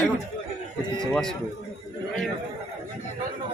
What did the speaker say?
ते तिचं वासरू आहे.